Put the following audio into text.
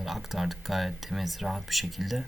Aktardık gayet temiz, rahat bir şekilde.